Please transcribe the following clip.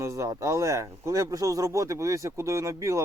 Назад. Але коли я прийшов з роботи, подивився, куди вона бігла.